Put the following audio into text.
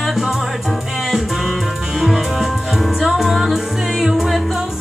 For to end. Don't wanna see you with those.